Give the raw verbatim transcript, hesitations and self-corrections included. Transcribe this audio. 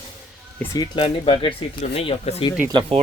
ఈ సీట్లు అన్ని బకెట్ సీట్లు ఉన్నాయి. ఈ యొక్క సీట్ ఇట్లా ఫోల్డ్.